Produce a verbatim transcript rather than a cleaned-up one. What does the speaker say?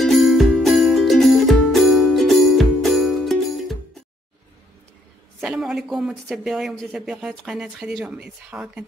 السلام عليكم متتبعي ومتتبعات قناة خديجة أم إسحاق.